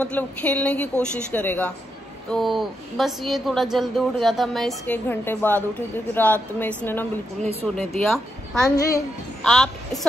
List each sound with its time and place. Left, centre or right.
0.0 s a child's voice: centre
8.6 s a child's voice: centre